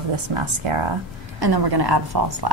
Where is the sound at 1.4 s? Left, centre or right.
Right.